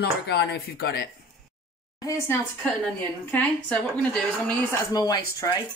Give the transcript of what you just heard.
Oregano if you've got it. Here's now to cut an onion, okay? So what we're going to do is I'm going to use that as my waste tray.